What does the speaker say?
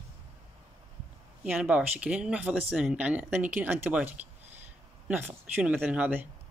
يعني باوع شكلين نحفظ اسمهن، يعني ذني كل antibiotic نحفظ شنو مثلا هذا.